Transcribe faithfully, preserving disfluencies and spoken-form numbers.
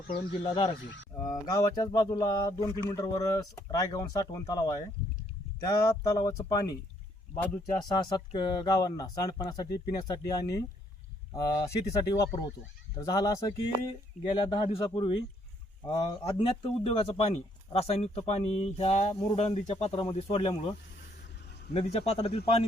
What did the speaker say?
कळंब, जिल्हा धाराशिव. अ, गावाच्याच बाजूला दोन किलोमीटरवर रायगाव साठवण तलाव आहे. त्या तलावाचं पाणी बाजूच्या सहा सात क- गावांना सांडपाण्यासाठी, पिण्यासाठी आणि अ, शेतीसाठी वापर होतो. तर झालं असं की गेल्या दहा दिवसापूर्वी अ, अज्ञात उद्योगाचं पाणी, रासायनिक पाणी ह्या मुरुडा नदीच्या पात्रामध्ये सोडल्यामुळं नदीच्या पात्रातील पाणी.